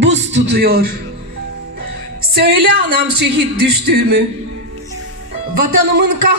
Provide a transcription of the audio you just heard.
Buz tutuyor. Söyle anam şehit düştüğümü. Vatanımın.